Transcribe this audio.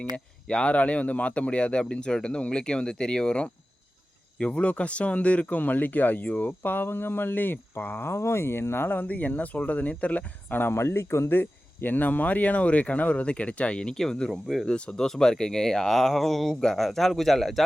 யாராலையும் வந்து மாற்ற முடியாது அப்படின்னு சொல்லிட்டு வந்து உங்களுக்கே வந்து தெரிய வரும். எவ்வளோ கஷ்டம் வந்து இருக்கும் மல்லிக்கு. ஐயோ பாவங்க மல்லி, பாவம். என்னால் வந்து என்ன சொல்கிறதுனே தெரில. ஆனால் மல்லிக்கு வந்து என்ன மாதிரியான ஒரு கணவர் வந்து கிடைச்சா எனக்கே வந்து ரொம்ப இது சந்தோஷமாக இருக்குங்க. குஜால் குஜால்.